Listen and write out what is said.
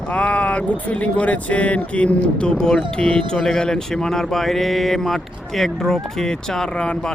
Good fielding করেছেন, কিন্তু বলটি চলে গেলেন সীমানার বাইরে। মাঠ এক ড্রপ খেয়ে 4 রান।